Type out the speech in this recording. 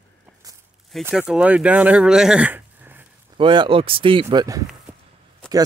He took a load down over there. Boy, that looks steep, but